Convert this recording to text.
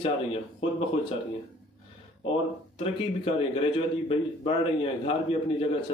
चल रही हैं, खुद ब खुद चल रही हैं और तरक्की भी कर रही हैं, ग्रेजुअली बढ़ रही हैं, घर भी अपनी जगह।